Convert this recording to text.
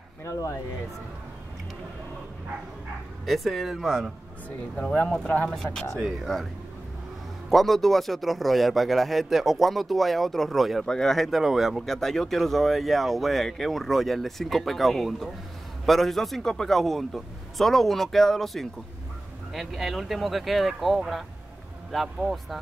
Míralo ahí ese. ¿Ese es el hermano? Sí, te lo voy a mostrar, déjame sacar. Sí, dale. ¿Cuándo tú vas a hacer otro Royal para que la gente, o cuándo tú vayas a otro Royal para que la gente lo vea? Porque hasta yo quiero saber ya o vea que es un Royal de 5 pecados juntos. Pero si son 5 pecados juntos, solo uno queda de los 5. El último que quede cobra la posta.